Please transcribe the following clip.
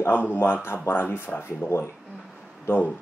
An minnu b'an ta baara ni farafin nɔgɔ ye, donc